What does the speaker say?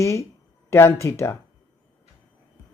Tan theta.